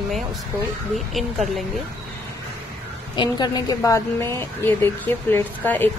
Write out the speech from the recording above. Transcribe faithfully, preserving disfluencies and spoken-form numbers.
में उसको भी इन कर लेंगे। इन करने के बाद में ये देखिए प्लेट्स का एक।